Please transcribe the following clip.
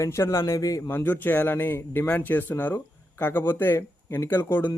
పెన్షన్లు అనేవి మంజూరు చేయాలని డిమాండ్ చేస్తున్నారు. కాకపోతే ఎన్నికల కోడ్ ఉంది.